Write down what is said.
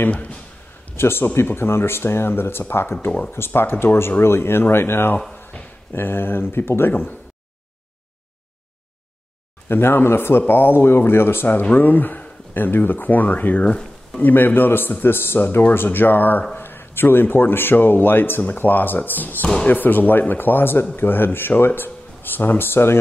Just so people can understand that it's a pocket door, because pocket doors are really in right now and people dig them. And now I'm going to flip all the way over to the other side of the room and do the corner here. You may have noticed that this door is ajar. It's really important to show lights in the closets. So if there's a light in the closet, go ahead and show it. So I'm setting